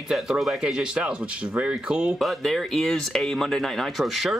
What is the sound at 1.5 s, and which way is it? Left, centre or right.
Speech, centre.